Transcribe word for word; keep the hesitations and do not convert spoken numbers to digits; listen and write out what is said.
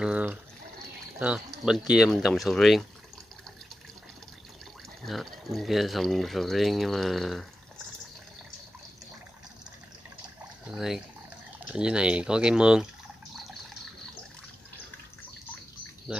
Đó, bên kia mình trồng sầu riêng. Đó, bên kia trồng sầu riêng nhưng mà đây, ở dưới này có cái mương. Đây.